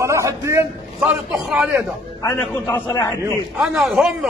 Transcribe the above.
صلاح الدين صار يطخ علينا. أنا كنت على صلاح الدين. أنا هم.